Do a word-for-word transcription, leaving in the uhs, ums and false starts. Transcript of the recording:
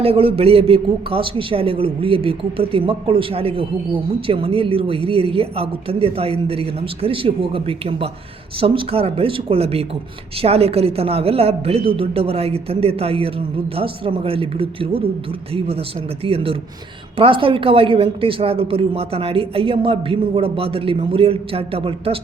ಶಾಲೆಗಳು ಬೆಳೆಯಬೇಕು, ಖಾಸಗಿ ಶಾಲೆಗಳು ಉಳಿಯಬೇಕು. ಪ್ರತಿ ಮಕ್ಕಳು ಶಾಲೆಗೆ ಹೋಗುವ ಮುಂಚೆ ಮನೆಯಲ್ಲಿರುವ ಹಿರಿಯರಿಗೆ ಹಾಗೂ ತಂದೆ ತಾಯಂದಿರಿಗೆ ನಮಸ್ಕರಿಸಿ ಹೋಗಬೇಕೆಂಬ ಸಂಸ್ಕಾರ ಬೆಳೆಸಿಕೊಳ್ಳಬೇಕು. ಶಾಲೆ ಕಲಿತ ನಾವೆಲ್ಲ ಬೆಳೆದು ದೊಡ್ಡವರಾಗಿ ತಂದೆ ತಾಯಿಯರನ್ನು ವೃದ್ಧಾಶ್ರಮಗಳಲ್ಲಿ ಬಿಡುತ್ತಿರುವುದು ದುರ್ದೈವದ ಸಂಗತಿ ಎಂದರು. ಪ್ರಾಸ್ತಾವಿಕವಾಗಿ ವೆಂಕಟೇಶ್ ರಾಗಲಪರ್ವಿ ಮಾತನಾಡಿ, ಅಯ್ಯಮ್ಮ Bhimanagouda Badarli memorial charitable trust.